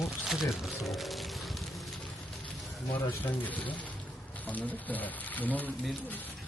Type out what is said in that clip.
Bu fıstık ezmesi bu. Maraş'tan getiriyor. Anladık da bunun bir